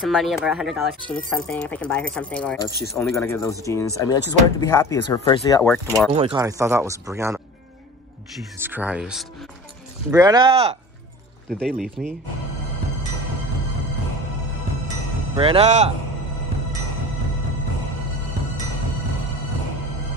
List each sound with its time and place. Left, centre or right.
0.0 s speech: centre
6.1 s speech: centre
8.5 s speech: centre
11.5 s speech: centre
15.3 s speech: centre